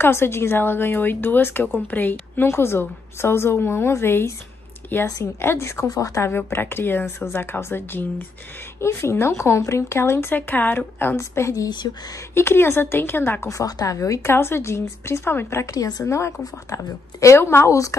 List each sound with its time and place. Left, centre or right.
0.0 s a woman's voice: left
2.4 s a woman's voice: left
5.4 s a woman's voice: left
7.5 s speech: left
8.8 s speech: left
10.3 s speech: left
11.1 s speech: left
12.4 s a woman's voice: left
13.5 s a woman's voice: left
14.3 s a woman's voice: left
16.1 s a woman's voice: left
17.4 s a woman's voice: left
17.6 s a woman's voice: left